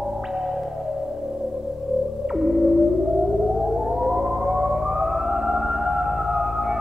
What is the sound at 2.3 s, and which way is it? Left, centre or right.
Music, centre.